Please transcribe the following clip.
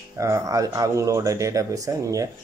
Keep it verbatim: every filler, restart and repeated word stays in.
அது அவங்களோட டேட்டா பேஸை நீங்கள்.